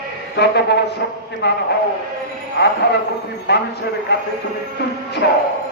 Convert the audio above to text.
যত বড় শক্তিমান হও, 18 কোটি মানুষের কাছে তুমি তুচ্ছ।